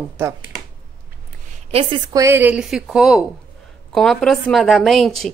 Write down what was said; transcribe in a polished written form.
Esse square, ele ficou com aproximadamente